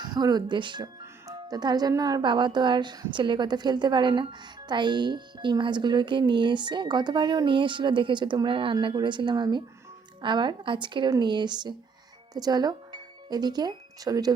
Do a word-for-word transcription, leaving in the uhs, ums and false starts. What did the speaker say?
ওর উদ্দেশ্য। তো তার জন্য আর বাবা তো আর ছেলের কথা ফেলতে পারে না, তাই এই মাছগুলোকে নিয়ে এসছে। গতবারেও নিয়ে এসেছিলো, দেখেছো তোমরা, রান্না করেছিলাম আমি, আবার আজকেরও নিয়ে এসছে। তো চলো এদিকে ছবি টবি।